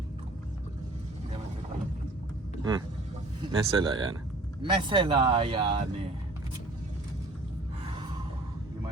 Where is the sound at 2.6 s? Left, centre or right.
Centre.